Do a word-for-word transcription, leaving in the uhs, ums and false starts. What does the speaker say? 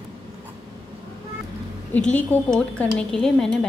इडली को कोट करने के लिए मैंने।